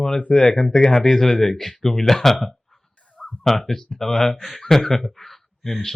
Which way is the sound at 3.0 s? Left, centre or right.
Left.